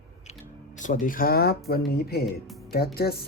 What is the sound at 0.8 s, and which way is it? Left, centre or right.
Speech, left.